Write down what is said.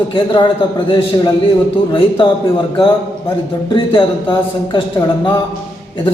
ಕೇಂದ್ರಾಡಳಿತ ಪ್ರದೇಶಗಳಲ್ಲಿ ಇವತ್ತು ರೈತಾಪಿ ವರ್ಗ ಭಾರಿ ದೊಡ್ಡ ರೀತಿಯಾದಂತಹ ಸಂಕಷ್ಟಗಳನ್ನು.